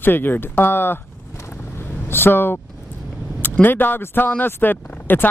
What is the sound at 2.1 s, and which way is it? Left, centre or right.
Speech, left.